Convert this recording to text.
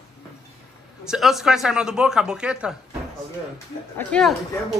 Você conhece a irmã do Boca, a Boqueta? Aqui, ó.